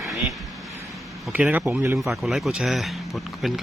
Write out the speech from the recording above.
โอเคนะครับผมอย่าลืมฝากกดไลค์กดแชร์กดเป็น